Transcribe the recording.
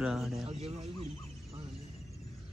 اگے میں وی۔